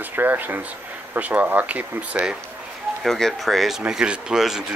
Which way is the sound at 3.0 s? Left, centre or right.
Centre.